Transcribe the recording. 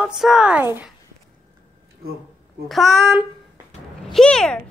Outside. Go, go. Come here.